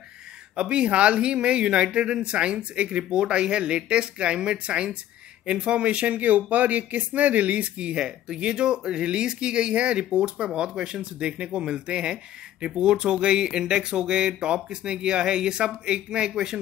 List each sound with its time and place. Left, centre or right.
0.6 s speech: right